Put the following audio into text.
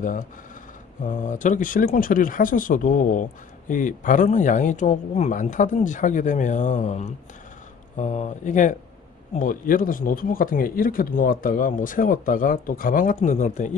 저렇게 실리콘 처리를 하셨어도 이 바르는 양이 조금 많다든지 하게 되면 이게 뭐 예를 들어서 노트북 같은 게 이렇게도 놓았다가 뭐 세웠다가 또 가방 같은 데 넣을 때.